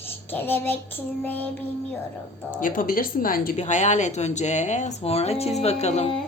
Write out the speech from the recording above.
Kelebek çizmeyi bilmiyorum doğru. Yapabilirsin bence. Bir hayal et önce. Sonra çiz bakalım.